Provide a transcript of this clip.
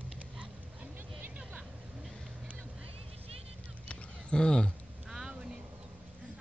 Ah.